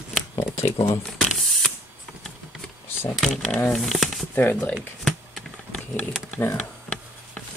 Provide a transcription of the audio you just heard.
Won't take long. Second and third leg. Okay, now.